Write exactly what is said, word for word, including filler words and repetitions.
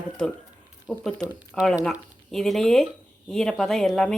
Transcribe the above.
தூள், உப்புத்தூள், அவ்வளோதான். இதிலேயே ஈரப்பதம் எல்லாமே.